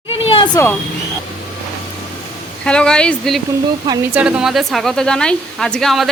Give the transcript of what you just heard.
নিয়ে আসো। Hello guys, Dilip Kundu ফার্নিচারে তোমাদের স্বাগত জানাই। আজকে আমাদের